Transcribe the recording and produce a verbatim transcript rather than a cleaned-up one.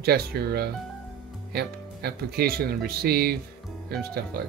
Adjust your uh, amp application and receive and stuff like